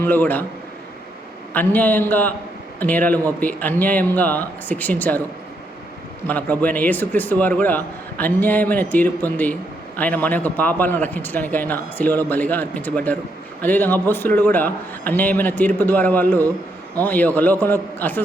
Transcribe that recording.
కూడా అన్యాయంగా నేరాలు మోపి అన్యాయంగా శిక్షించారు. మన ప్రభు అయిన యేసుక్రీస్తు వారు కూడా అన్యాయమైన తీర్పు పొంది ఆయన మన యొక్క పాపాలను రక్షించడానికి ఆయన సిలువలో బలిగా అర్పించబడ్డారు. అదేవిధంగా అపోస్తలులు కూడా అన్యాయమైన తీర్పు ద్వారా వాళ్ళు ఈ యొక్క లోకంలో అసలు.